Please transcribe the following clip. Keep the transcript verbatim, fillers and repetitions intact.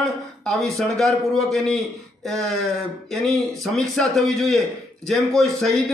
આવી શણગારપૂર્વક એની એની સમીક્ષા થવી જોઈએ. જેમ કોઈ શહીદ.